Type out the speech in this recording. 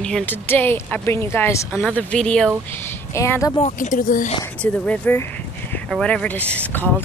Here, and today I bring you guys another video, and I'm walking through to the river or whatever this is called.